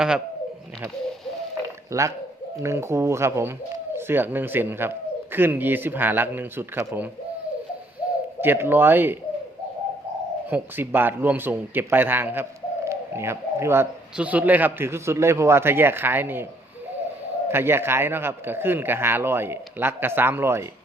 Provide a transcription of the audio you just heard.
ครับนี่ครับ ลักหนึ่งคูครับผมเสือกหนึ่งเซนครับ ขึ้น25ลักหนึ่งสุดครับผม760 บาทรวมส่งเก็บปลายทางครับ นี่ครับที่ว่าสุดๆเลยครับถือสุดๆเลยเพราะว่าถ้าแยกขายนี่ ถ้าแยกขายเนาะครับก็ขึ้นกับ500ลักกับ300